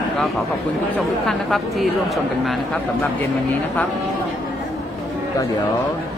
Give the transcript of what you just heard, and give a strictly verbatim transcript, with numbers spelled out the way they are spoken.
ก็ขอขอบคุณคุณผู้ชมทุกท่านนะครับ ที่ร่วมชมกันมานะครับสำหรับเย็นวันนี้นะครับ ก็เดี๋ยว